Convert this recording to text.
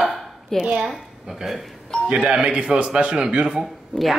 Yeah. Yeah. Okay. Your dad make you feel special and beautiful? Yeah.